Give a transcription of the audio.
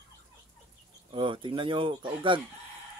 Oh, tingnan nyo, kaugag.